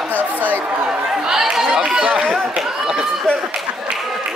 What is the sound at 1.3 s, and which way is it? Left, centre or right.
Chatter, centre.